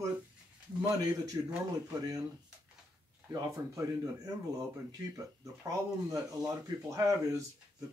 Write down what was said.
Put money that you'd normally put in the offering plate into an envelope and keep it. The problem that a lot of people have is that